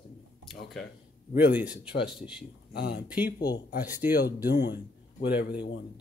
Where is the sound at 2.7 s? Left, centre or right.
Left.